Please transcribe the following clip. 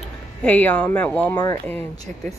Hey y'all, I'm at Walmart and check this